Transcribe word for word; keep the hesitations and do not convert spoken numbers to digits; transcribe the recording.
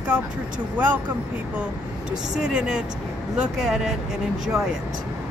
Sculpture to welcome people to sit in it, look at it, and enjoy it.